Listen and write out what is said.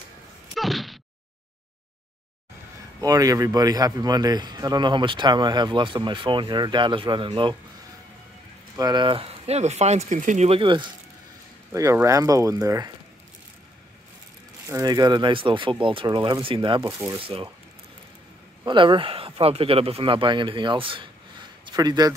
Morning, everybody. Happy Monday. I don't know how much time I have left on my phone here. Data's running low. But yeah, the finds continue. Look at this. Like a Rambo in there. And they got a nice little football turtle. I haven't seen that before, so whatever. I'll probably pick it up if I'm not buying anything else. It's pretty dead.